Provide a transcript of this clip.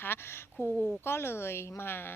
ครูก็เลยมา